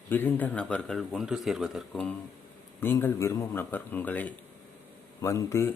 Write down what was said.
பிரிந்த நபர்கள் ஒன்று சேர்வதற்கும், நீங்கள் விரும்பும் நபர் உங்களை வந்து